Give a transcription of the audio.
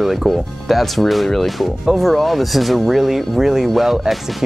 Really cool. That's really, really cool. Overall, this is a really, really well executed